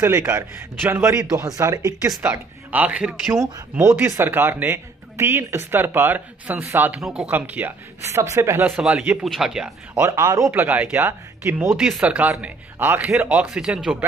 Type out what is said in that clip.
से लेकर जनवरी 2021 तक आखिर क्यों मोदी सरकार ने 3 स्तर पर संसाधनों को कम किया? सबसे पहला सवाल यह पूछा गया और आरोप लगाया गया कि मोदी सरकार ने आखिर ऑक्सीजन जो